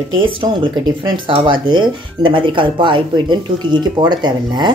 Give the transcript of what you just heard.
டேஸ்ட்டும் உங்களுக்கு டிஃப்ரென்ஸ் ஆகாது. இந்த மாதிரி கருப்பாக ஆகி போயிட்டுன்னு தூக்கி கீக்கி போட தேவையில்ல.